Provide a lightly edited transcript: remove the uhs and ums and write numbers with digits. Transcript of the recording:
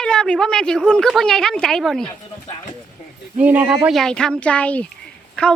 เริ่มนี่ว่าแม่นสิคุณคือพ่อใหญ่ทำใจบ่นี่ นี่นะคะพ่อใหญ่ทำใจ เข้า